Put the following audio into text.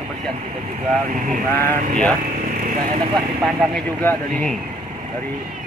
Kebersihan kita juga, lingkungan, ya. Ya enak lah dipandangnya juga dari.